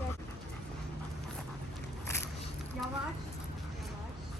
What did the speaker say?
Yavaş. Yavaş.